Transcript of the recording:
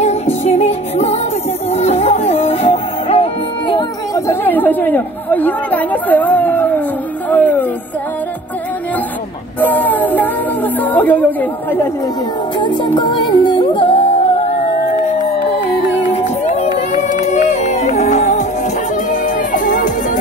숨이 멎을 때도 말아. 잠시만요, 잠시만요. 이 노래가 아니었어요. 어휴. 오케이, 오케이, 오케이. 다시, 다시, 다시. 붙잡고 있는 걸. Baby.